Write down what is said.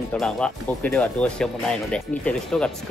ント欄は僕ではどうしようもないので、見てる人が作